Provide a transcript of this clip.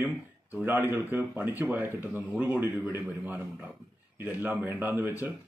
തൊഴിലാളികൾക്ക് പണിക്ക് പോയാൽ കിട്ടുന്ന 100 കോടി രൂപയുടെയും വരുമാനമുണ്ടാകും. ഇതെല്ലാം വേണ്ടാന്ന് വെച്ച്.